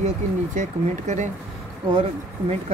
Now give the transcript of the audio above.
के नीचे कमेंट करें और कमेंट।